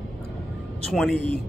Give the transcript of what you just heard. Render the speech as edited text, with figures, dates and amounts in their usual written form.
20.